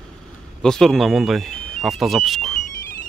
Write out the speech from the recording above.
Достор, мына мондай автозапуск.